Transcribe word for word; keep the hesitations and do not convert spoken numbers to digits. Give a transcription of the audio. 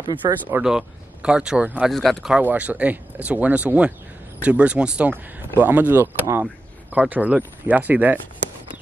First or the car tour. I just got the car wash, so hey, it's a win, it's a win. Two birds, one stone. But I'm gonna do the um, car tour. Look, y'all see that?